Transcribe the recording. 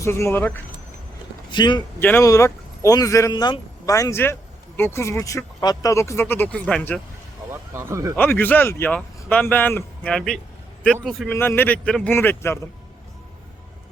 Sözüm olarak film genel olarak 10 üzerinden bence 9.5, hatta 9.9 bence. Abartma abi. Abi güzeldi ya. Ben beğendim. Yani bir Deadpool filminden ne beklerim? Bunu beklerdim.